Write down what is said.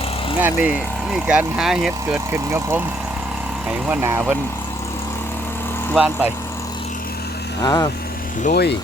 งานนี้มีการหาเห็ดเกิดขึ้นครับผม ให้หัวหน้าเพิ่น ว่านไป อ้าวลุย